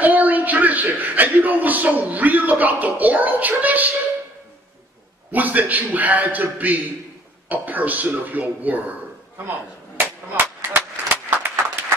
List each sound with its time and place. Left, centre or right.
0.0 s a man's voice: right
5.3 s a man's voice: right
9.9 s a sound: right